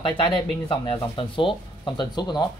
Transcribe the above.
Tay trái đây, bên dòng này là dòng tần số của nó.